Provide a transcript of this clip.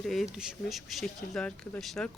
Liraya düşmüş bu şekilde arkadaşlar.